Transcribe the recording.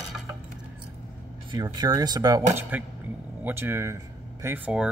If you were curious about what you pay for